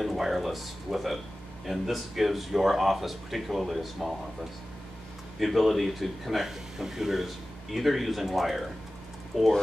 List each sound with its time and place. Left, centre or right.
0.0 s speech: centre
5.4 s speech: centre